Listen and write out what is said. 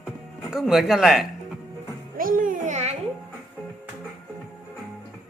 ก็เหมือนกันแหละ ไม่เหมือน